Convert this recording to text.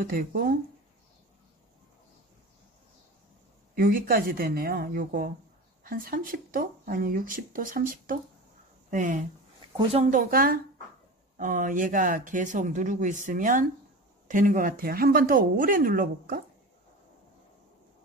되고 여기까지 되네요. 요거 한 30도? 아니 60도? 30도? 네. 그 정도가 얘가 계속 누르고 있으면 되는 것 같아요. 한 번 더 오래 눌러볼까?